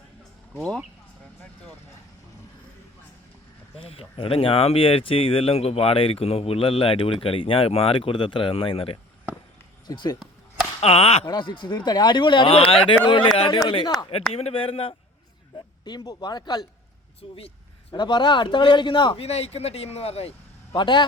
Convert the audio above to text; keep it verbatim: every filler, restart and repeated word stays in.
ഓ. എടാ, ഞാൻ വിചാരിച്ച് ഇതെല്ലാം പാടായിരിക്കുന്നു. പിള്ളേരെല്ലാം അടിപൊളി കളി. ഞാൻ മാറിക്കൊടുത്ത് എത്ര നന്നായിന്നറിയാം. സിക്സ്. ആ. എടാ, സിക്സ് തീർത്തടി. അടിപൊളി, അടിപൊളി. അടിപൊളി, അടിപൊളി. ഏ, ടീമിന്റെ പേരെന്നാ? ടീം വാഴക്കാൽ. എടാ, പറ, അടുത്ത കളി കളിക്കുന്ന. നയിക്കുന്ന ടീം എന്ന് പറഞ്ഞാൽ. പാട്ടേ.